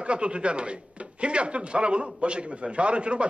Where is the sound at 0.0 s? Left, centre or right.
Right.